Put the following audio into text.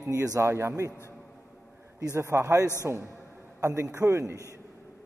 Jesaja mit. Diese Verheißung an den König.